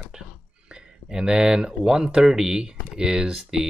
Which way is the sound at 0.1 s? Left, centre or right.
Centre.